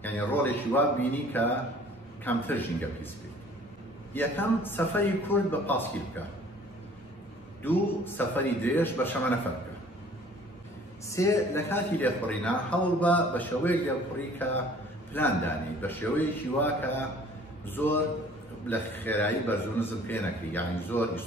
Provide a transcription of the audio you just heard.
یانی ڕۆڵێکی وا ببینی کە کەمتر ژینگە پیس بکەیت. یەکەم، سەفەری کورت بە پاسکیل بکە. دوو، سەفەری درێژ بە شەمەنەفەر بکە. سێ، لە کاتی لێخوڕینا هەوڵبە بە شێوەیەک لێبخوڕی کە پلان دانێی، بە شێوەیەکی وا کە زۆر لە خێرایی بەرز و نزم پێ نەکەی، یانی زۆر.